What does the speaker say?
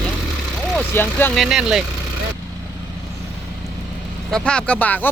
โอ้เสียงเครื่องแน่น ๆ เลย สภาพกระบะก็